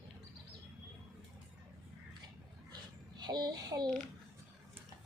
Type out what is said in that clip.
Hell hell.